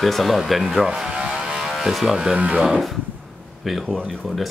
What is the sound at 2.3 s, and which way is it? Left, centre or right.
Speech, right.